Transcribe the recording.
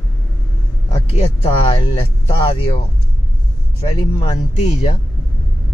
Aquí está el estadio Félix Mantilla.